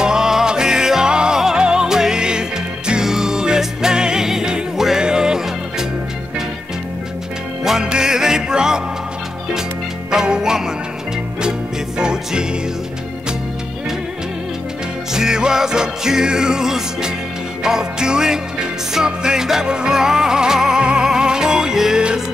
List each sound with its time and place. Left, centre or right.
0.0 s music: centre
7.8 s music: centre
10.1 s music: centre
12.0 s music: centre
15.1 s music: centre